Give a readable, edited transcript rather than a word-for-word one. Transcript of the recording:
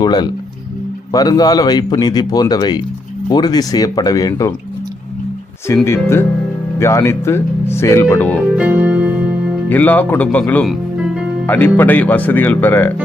சூழல், வருங்கால வைப்பு நிதி போன்றவை உறுதி செய்யப்பட வேண்டும். சிந்தித்து தியானித்து செயல்படுவோம். எல்லா குடும்பங்களும் அடிப்படை வசதிகள் பெற.